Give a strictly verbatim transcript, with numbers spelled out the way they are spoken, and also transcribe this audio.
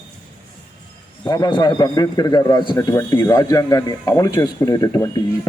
బాబాసాహెబ్ అంబేద్కర్ గారు రాసినటువంటి రాజ్యాంగాన్ని అమలు చేసుకునేటటువంటి ఈ.